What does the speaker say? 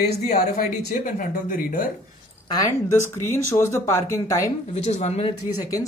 Place the RFID chip in front of the reader and the screen shows the parking time, which is 1 minute 3 seconds.